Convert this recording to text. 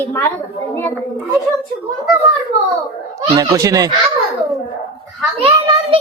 শুনছি ঘুমতে পারবো। নে খুশি নে।